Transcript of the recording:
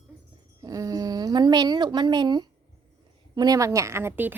มันเหม็นลูก มันเหม็น มื้อนี้หมากหญ้าน่ะติด